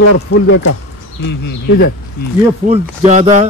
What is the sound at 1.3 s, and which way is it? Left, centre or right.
Speech, left.